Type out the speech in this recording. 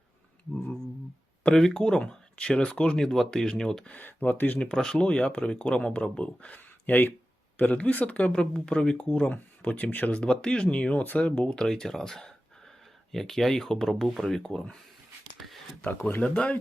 Превікуром через кожні 2 тижні. От 2 тижні пройшло, я превікуром обробив. Я їх перед висадкою обробив превікуром, потім через 2 тижні, і оце був третій раз, як я їх обробив превікуром. Так виглядають.